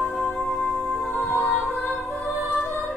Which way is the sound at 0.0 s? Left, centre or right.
Centre.